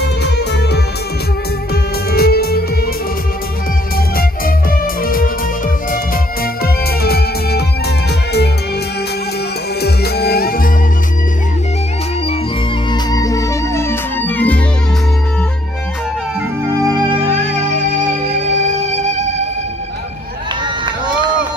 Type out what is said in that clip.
(no speech)